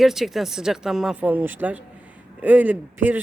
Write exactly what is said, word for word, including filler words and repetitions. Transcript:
Gerçekten sıcaktan mahvolmuşlar. Öyle.